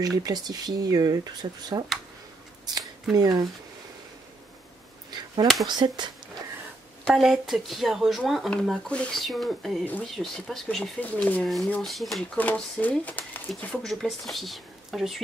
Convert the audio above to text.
Je les plastifie, tout ça, tout ça. Mais voilà pour cette palette qui a rejoint ma collection. Et oui, je sais pas ce que j'ai fait de mes nuanciers que j'ai commencé et qu'il faut que je plastifie. Je suis